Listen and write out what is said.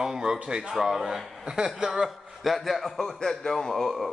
Dome rotates, Robin. That dome.